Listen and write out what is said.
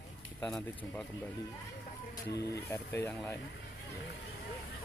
Kita nanti jumpa kembali di RT yang lain. Ya.